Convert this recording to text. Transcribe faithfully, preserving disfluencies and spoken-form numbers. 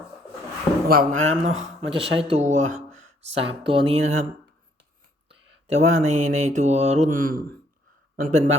วาล์วน้ำเนาะมันจะใช้ตัว สามตัวนี้นะครับ แต่ว่าในในตัวรุ่น มันเป็นบาง